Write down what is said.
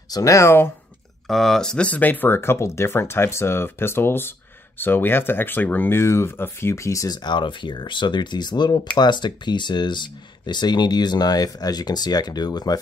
So now, so this is made for a couple different types of pistols. So we have to actually remove a few pieces out of here. So there's these little plastic pieces. They say you need to use a knife. As you can see, I can do it with my